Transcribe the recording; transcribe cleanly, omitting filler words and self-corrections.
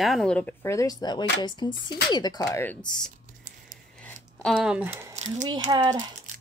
Down a little bit further so that way you guys can see the cards. We had